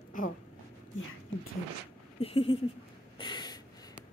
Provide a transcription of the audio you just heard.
Oh, yeah, you can.